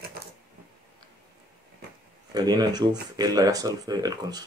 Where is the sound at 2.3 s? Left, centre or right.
Centre.